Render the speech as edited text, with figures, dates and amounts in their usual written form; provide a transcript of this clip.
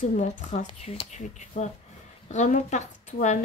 Ce mantra, tu vois, vraiment par toi-même.